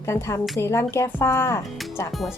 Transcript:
การทำเซรั่มแก้ฝ้าจากหัวไช